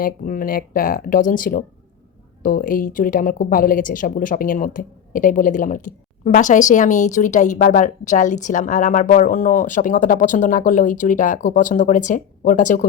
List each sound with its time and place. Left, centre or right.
0.0 s a woman's voice: left